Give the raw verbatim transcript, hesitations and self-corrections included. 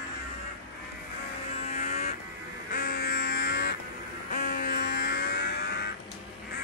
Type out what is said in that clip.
(no speech)